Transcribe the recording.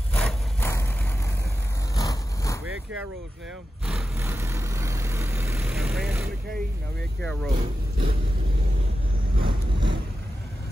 We're at Caro's now. I ran from the cave, now we're at Caro's.